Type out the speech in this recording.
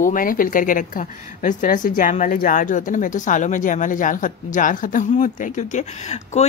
वो मैंने फिल करके रखा। इस तरह से जैम वाले जार जो होते हैं ना, मैं तो सालों में जैम वाले जार ख़त्म होते हैं क्योंकि कोई।